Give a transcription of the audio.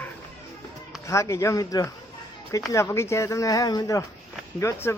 થાકી જાઓ મિત્રો. કેટલા પગથિયા તમને હે મિત્રો, 150.